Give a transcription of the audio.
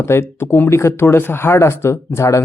आहेत. तर कोंबडी खत थोडंसं हार्ड असतं झाडां.